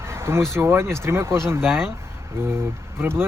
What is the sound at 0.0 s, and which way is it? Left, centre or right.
Speech, right.